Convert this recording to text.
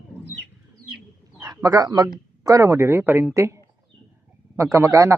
Mag karo mo diri parente. Magkamag-anak.